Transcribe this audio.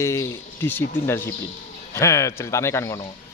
Disiplin dan disiplin. Ceritanya kan ngono.